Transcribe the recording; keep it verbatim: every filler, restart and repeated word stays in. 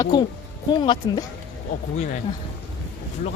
공, 공 같은데? 어, 공이네. 굴러가.